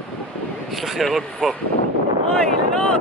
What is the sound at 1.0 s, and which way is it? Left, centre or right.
Speech, centre.